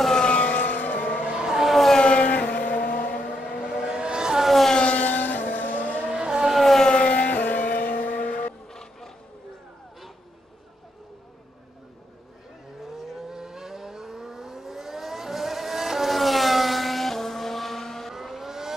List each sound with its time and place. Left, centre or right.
0.1 s vehicle: left
0.6 s vehicle: left
1.4 s vehicle: centre
1.7 s vehicle: centre
2.0 s vehicle: left
3.4 s vehicle: centre
4.7 s vehicle: left
5.0 s vehicle: left
6.0 s vehicle: centre
6.5 s siren: centre
6.9 s vehicle: left
8.6 s a sound: centre
12.8 s vehicle: centre
18.1 s vehicle: centre